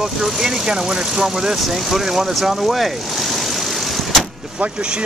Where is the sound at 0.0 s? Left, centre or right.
Centre.